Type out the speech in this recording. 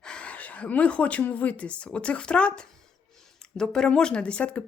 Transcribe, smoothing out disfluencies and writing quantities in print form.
Ми хочемо вийти з оцих втрат до переможної десятки.